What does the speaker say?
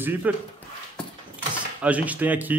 Zíper, a gente tem aqui